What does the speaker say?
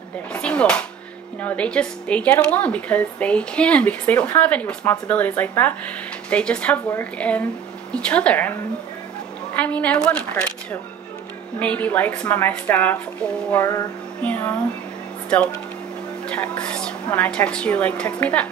They're single. You know, they get along because they can, because they don't have any responsibilities like that. They just have work and each other. And I mean, it wouldn't hurt to maybe like some of my stuff or, you know, still text. When I text you, like, text me back.